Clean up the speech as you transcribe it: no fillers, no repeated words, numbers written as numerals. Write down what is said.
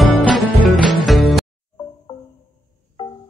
(no speech)